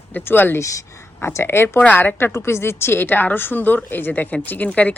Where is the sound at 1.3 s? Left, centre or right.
Left.